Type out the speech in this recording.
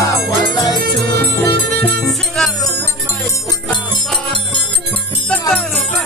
Walaychu. Cigarro fumaykunapaq.